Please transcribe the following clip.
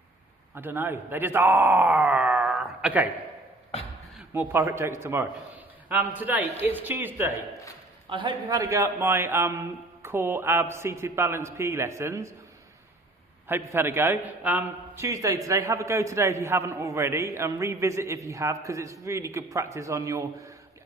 I don't know. They just are. Okay. More pirate jokes tomorrow. Today, it's Tuesday. I hope you've had a go at my core ab seated balance PE lessons. Hope you've had a go. Tuesday today, have a go today if you haven't already, and revisit if you have, because it's really good practice on your